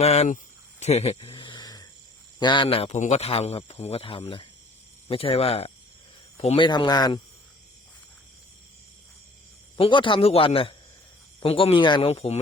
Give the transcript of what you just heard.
งานน่ะ ผมก็ทำครับ ผมก็ทำนะ ไม่ใช่ว่า ผมไม่ทำงาน ผมก็ทำทุกวันนะ ผมก็มีงานของผม